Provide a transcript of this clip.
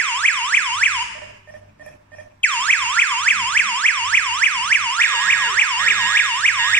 (no speech)